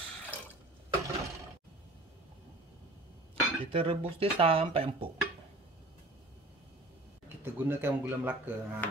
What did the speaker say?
Kita rebus dia sampai empuk. Kita gunakan gula Melaka.